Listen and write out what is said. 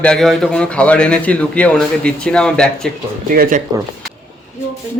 ব্যাগে হয়তো কোনো খাবার এনেছি লুকিয়ে, ওনাকে দিচ্ছি না, আমার ব্যাগ চেক করো। ঠিক আছে, চেক করো।